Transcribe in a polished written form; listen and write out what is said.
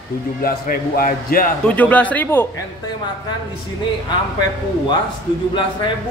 17.000 aja. 17.000. Ente makan di sini sampai puas 17.000.